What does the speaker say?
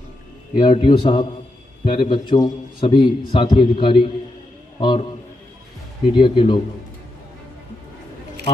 ARTO साहब, प्यारे बच्चों, सभी साथी अधिकारी और मीडिया के लोग।